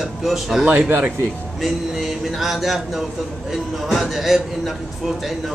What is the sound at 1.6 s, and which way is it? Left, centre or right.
A man's voice, centre.